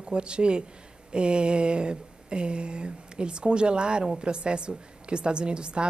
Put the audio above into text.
Corte, eles congelaram o processo que os Estados Unidos estava.